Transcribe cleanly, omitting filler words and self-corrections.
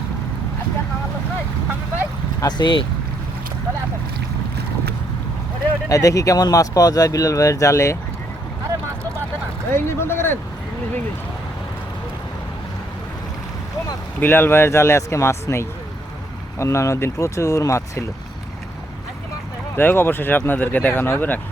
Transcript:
আছে। দেখি কেমন মাছ পাওয়া যায় বিলাল ভাইয়ের জালে। বিলাল ভাইয়ের জালে আজকে মাছ নেই, অন্যান্য দিন প্রচুর মাছ ছিল। যাই হোক, অবশেষে আপনাদেরকে দেখানো হবে। রাখি।